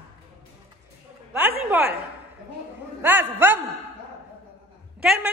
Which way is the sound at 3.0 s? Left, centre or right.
Centre.